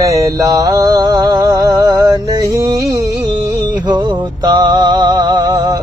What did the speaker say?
मैला नहीं होता।